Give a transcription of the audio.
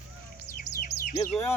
મેં જોયો.